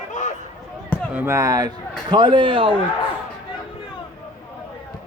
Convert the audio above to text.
Ömer. Kale out.